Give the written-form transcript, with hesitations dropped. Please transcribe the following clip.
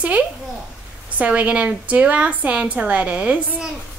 Yeah. So we're going to do our Santa letters. And then